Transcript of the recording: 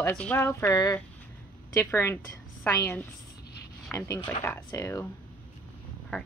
As well for different science and things like that. So part.